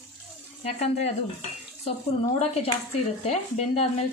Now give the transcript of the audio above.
ಯಾಕಂದರೆ ಅದು ಸೊಪ್ಪು ನೋಡೋಕ್ಕೆ ಜಾಸ್ತಿ ಇರುತ್ತೆ, ಬೆಂದಾದ್ಮೇಲೆ.